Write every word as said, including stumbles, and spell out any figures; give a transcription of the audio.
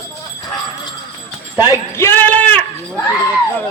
తగ్గేలా.